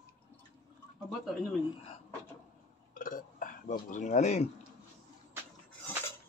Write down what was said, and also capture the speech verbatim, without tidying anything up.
Abot, oh, inumin. Babusin yung kanin.